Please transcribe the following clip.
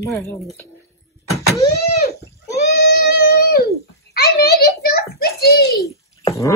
I made it so squishy.